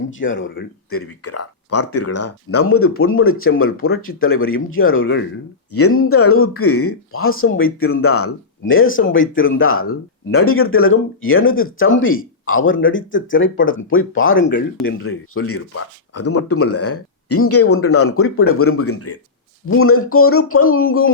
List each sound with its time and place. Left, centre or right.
0.1 s speech: left